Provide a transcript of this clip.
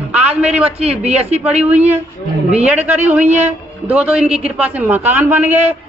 आज मेरी बच्ची बीएससी पढ़ी हुई है, बीएड करी हुई है, दो दो इनकी कृपा से मकान बन गए।